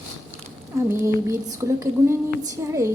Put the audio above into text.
আমি এই বিডসগুলোকে গুনে নিয়েছি আর এই